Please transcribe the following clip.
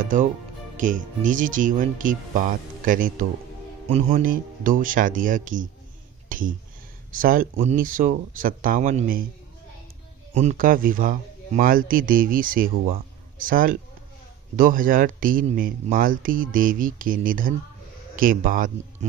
यादव के निजी जीवन की बात करें तो उन्होंने दो शादियां की थी। साल 1957 में उनका विवाह मालती देवी से हुआ। साल 2003 में मालती देवी के निधन के बाद।